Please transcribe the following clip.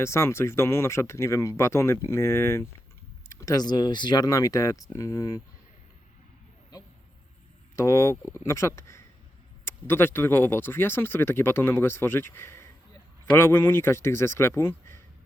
Sam coś w domu, na przykład, nie wiem, batony te z ziarnami, to na przykład dodać do tego owoców. Ja sam sobie takie batony mogę stworzyć. Wolałbym unikać tych ze sklepu.